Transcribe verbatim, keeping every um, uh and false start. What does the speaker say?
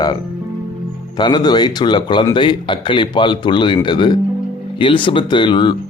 தனது வயிற்றுள்ள குழந்தை அக்களிப்பால் துள்ளுகின்றது. எலிசபெத்தில்.